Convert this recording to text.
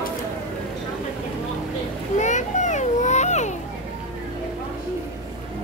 Mama, where?